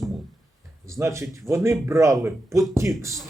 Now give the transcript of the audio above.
Значить, вони брали потік.